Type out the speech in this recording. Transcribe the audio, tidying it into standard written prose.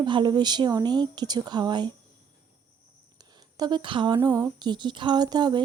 ভালোবেসে অনেক কিছু খাওয়ায়। তবে খাওয়ানো কী কী খাওয়াতে হবে।